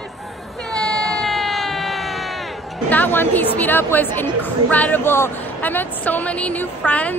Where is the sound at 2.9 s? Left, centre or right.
Centre.